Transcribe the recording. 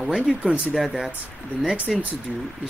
When you consider that, the next thing to do is